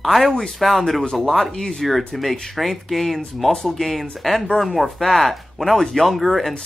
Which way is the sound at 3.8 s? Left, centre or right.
Centre.